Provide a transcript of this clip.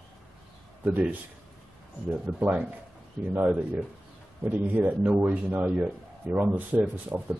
the disc, the blank. You know that when you hear that noise, you know you're on the surface of the